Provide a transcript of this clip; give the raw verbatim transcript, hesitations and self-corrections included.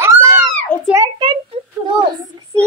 It's your turn to, to see.